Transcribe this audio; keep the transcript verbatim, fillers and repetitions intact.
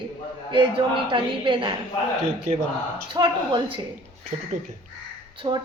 এই জমিটা নিবে না। কে কে বারণ করছে? ছোট বলছে। ছোটটুকে? ছোট।